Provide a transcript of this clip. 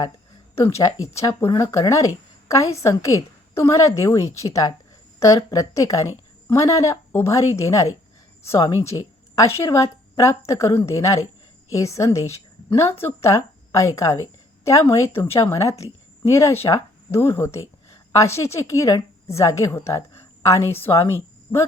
तुमच्या इच्छा पूर्ण करणारे काही संकेत तुम्हाला देऊ इच्छितात. तर प्रत्येकाने मनाला उभारी देणारे, स्वामींचे आशीर्वाद प्राप्त करून देणारे हे संदेश न चुकता ऐकावे. त्यामुळे तुमच्या मनातली निराशा दूर होते, आशेचे किरण जागे होतात आणि स्वामी.